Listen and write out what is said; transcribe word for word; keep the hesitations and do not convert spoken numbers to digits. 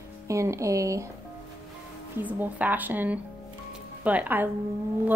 in a feasible fashion. But I love